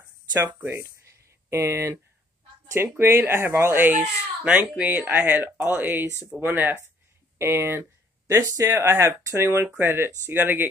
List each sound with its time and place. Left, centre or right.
0.3 s speech: right
0.6 s a sound: right
2.7 s speech: right
4.5 s speech: centre
7.3 s speech: right